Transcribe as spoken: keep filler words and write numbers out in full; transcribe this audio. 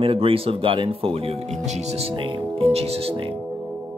May the grace of God enfold you in Jesus' name. In Jesus' name.